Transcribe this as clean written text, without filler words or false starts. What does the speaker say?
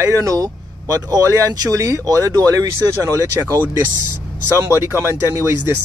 I don't know, but all you and truly, all you do all the research and all you check out this. Somebody come and tell me what is this.